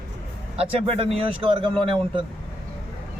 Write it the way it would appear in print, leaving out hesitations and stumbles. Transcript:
అచ్చంపేట నియోజకవర్గంలోనే ఉంటుంది.